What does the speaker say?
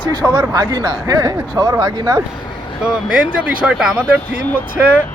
সবার ভাগিনা, হ্যাঁ সবার ভাগিনা। তো মেন যে বিষয়টা, আমাদের থিম হচ্ছে।